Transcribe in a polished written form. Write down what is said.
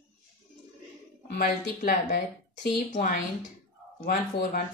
Multiply by 3.141.